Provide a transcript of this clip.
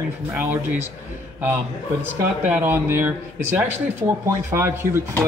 From allergies, but it's got that on there. It's actually 4.5 cubic foot.